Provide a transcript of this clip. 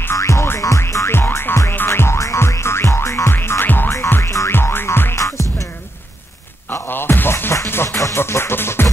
Mating is the act of love where the father puts his penis into the mother's vagina and injects the sperm. Uh-oh.